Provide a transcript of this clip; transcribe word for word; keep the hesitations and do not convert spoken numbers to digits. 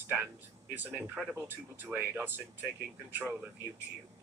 Stand is an incredible tool to aid us in taking control of YouTube.